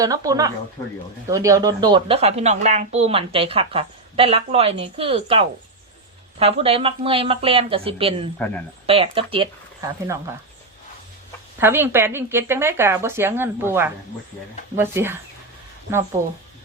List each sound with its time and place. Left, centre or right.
0.0 s a woman's voice: centre
11.6 s speech: centre